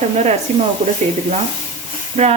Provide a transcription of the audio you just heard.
Tumbler அரிசி மாவு கூட சேர்த்துக்கலாம்.